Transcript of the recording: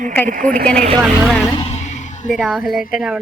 കരിക്ക് കുടിക്കാനായിട്ട് വന്നതാണ്. ഇത് രാഹുലേട്ടൻ അവിടെ.